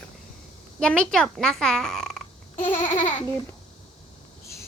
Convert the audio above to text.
ยังไม่จบนะคะ ลืม